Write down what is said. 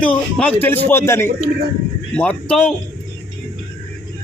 మాకు తెలిసిపోద్దని మొత్తం.